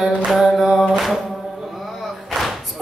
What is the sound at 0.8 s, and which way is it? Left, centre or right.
Mantra, centre.